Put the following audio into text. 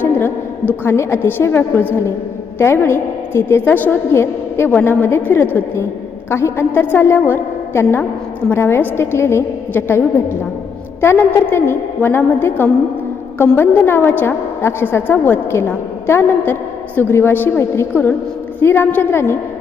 रामचंद्र दुःखाने अतिशय व्याकुळ झाले. त्यावेळी सीतेचा शोध घेत ते वनामध्ये फिरत होते. काही अंतर चालल्यावर त्यांना मरावयास टेकलेले जटायू भेटला. त्यानंतर त्यांनी वनामध्ये कबंध नावाच्या राक्षसाचा वध केला. त्यानंतर सुग्रीवाशी मैत्री करून श्रीरामचंद्रांनी.